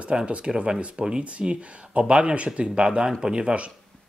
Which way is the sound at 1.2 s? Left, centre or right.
Right.